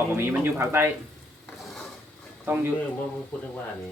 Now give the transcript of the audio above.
บ่มีมันอยู่ภาคใต้ ต้องอยู่ เออบ่พูดถึงว่านี่